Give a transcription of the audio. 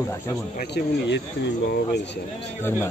Aka buni. Aka, buni 7000 baho berishyapti. Bermadi.